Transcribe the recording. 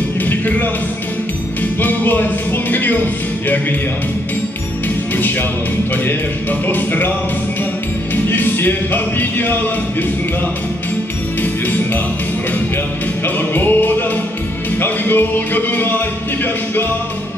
И прекрасно был вальс полн грез и огня. Звучал он то нежно, то страстно, и всех опьяняла весна. Весна 45-го года, как долго Дунай тебя ждал.